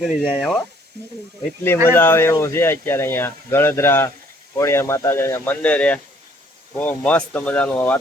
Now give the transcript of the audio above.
નીકળી જાય હો, એટલી મજા આવે એવું છે અત્યારે અહીંયા ગળધરા ખોડિયાર માતાજીના મંદિરે. બહુ મસ્ત મજાનું.